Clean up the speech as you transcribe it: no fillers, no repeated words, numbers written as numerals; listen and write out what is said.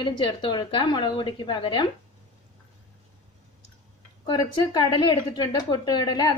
ചേർത്ത് കൊടുക്കാം മുളക് പൊടിക്ക് പകരം. കുറച്ച് കടല എടുത്തിട്ടുണ്ട്, പൊട്ടുകടല.